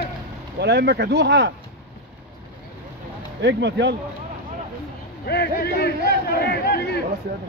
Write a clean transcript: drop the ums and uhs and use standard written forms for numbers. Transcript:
ولا يهمك يا دوحة، اجمد يلا. خلاص يا.